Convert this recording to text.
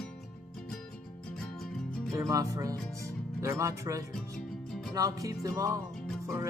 They're my friends, they're my treasures, and I'll keep them all forever.